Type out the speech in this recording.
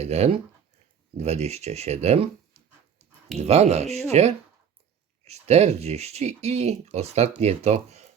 1, 27, 12, 40 i ostatnie to.